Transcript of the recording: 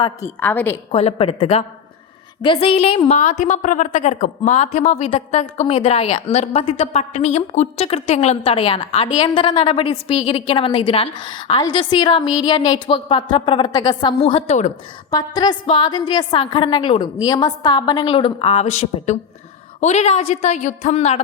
അവരെ കൊലപ്പെടുത്തുക. ഗസയിലെ മാധ്യമപ്രവർത്തകർക്കും മാധ്യമ വിദഗ്ധർക്കുമെതിരായ നിർബന്ധിത പട്ടിണിയും കുറ്റകൃത്യങ്ങളും തടയാൻ അടിയന്തര നടപടി സ്വീകരിക്കണമെന്ന് ഇതിനാൽ അൽ Jazeera media network പത്രപ്രവർത്തക സമൂഹത്തോടും പത്രസ്വാതന്ത്ര്യ സംഘടനകളോടും നിയമസ്ഥാപനങ്ങളോടും ആവശ്യപ്പെട്ടു. ഒരു രാജ്യത്ത് യുദ്ധം.